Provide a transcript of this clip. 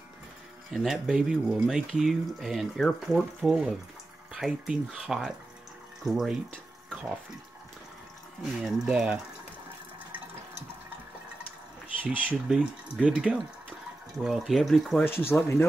And that baby will make you an airport full of piping hot, great coffee. And she should be good to go. Well, if you have any questions, let me know.